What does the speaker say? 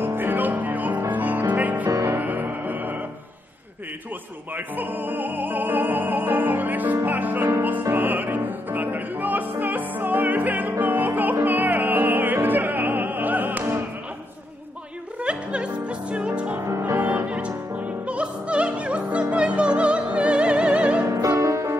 Pinocchio to take care. It was through my foolish passion for study that I lost the sight in both of my eyes. And through my reckless pursuit of knowledge, I lost the use of my lower limbs.